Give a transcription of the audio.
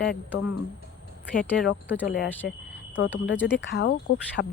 একদম ফেটে রক্ত চলে আসে। তো তোমরা যদি খাও খুব সাবধানে।